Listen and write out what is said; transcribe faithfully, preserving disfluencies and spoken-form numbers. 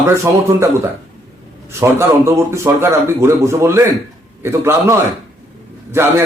আপনার সমর্থনটা কোথায়? সরকার, অন্তর্বর্তী সরকার, আপনি ঘুরে বসে বললেন, এ তো ক্লাব নয় যে আমি।